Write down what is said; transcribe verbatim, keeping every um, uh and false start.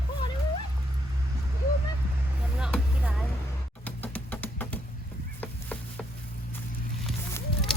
ยำเนาะที่ร้าน.